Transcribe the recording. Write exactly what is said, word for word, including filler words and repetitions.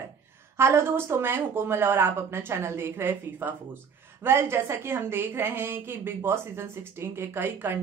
Hello दोस्तों, मैं हूं कोमल और आप अपना चैनल देख रहे हैं फीफा फूज। वेल, जैसा कि हम देख रहे हैं कि big boss season सोलह के कई।